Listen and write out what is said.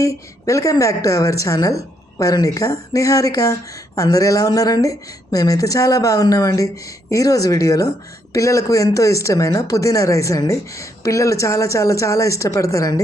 Welcome back to our channel Varunika Niharika. అందరూ ఎలా ఉన్నారండి? మేమైతే చాలా బాగున్నామండి. ఈరోజు వీడియోలో పిల్లలకు ఎంతో ఇష్టమైన పుదీనా రైస్ అండి. పిల్లలు చాలా చాలా చాలా ఇష్టపడతారండి.